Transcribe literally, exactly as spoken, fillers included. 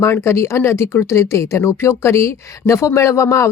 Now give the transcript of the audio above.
કરી અનઅધિકૃત રીતે તેનો ઉપયોગ કરી નફો મેળવવામાં.